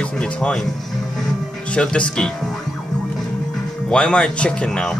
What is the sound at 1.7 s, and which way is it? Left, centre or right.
Speech, centre.